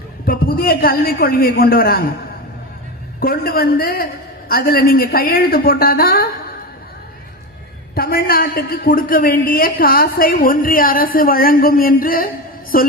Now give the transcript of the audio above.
இப்ப புதிய கல்விக் கொள்கையை கொண்டு வராங்க. கொண்டு வந்து அதுல நீங்க கையெழுத்து போட்டாதான் தமிழ்நாட்டுக்கு கொடுக்க வேண்டிய காசை ஒன்றிய அரசு வழங்கும் என்று.